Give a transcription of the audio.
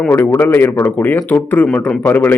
உங்களுடைய உடலில் ஏற்படக்கூடிய தொற்று மற்றும் பருவலை.